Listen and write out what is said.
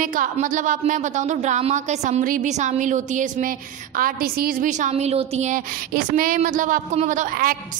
का मतलब आप मैं बताऊं तो ड्रामा का समरी भी शामिल होती है इसमें, आरटीसीज भी शामिल होती हैं इसमें। मतलब आपको मैं बताऊं एक्ट्स।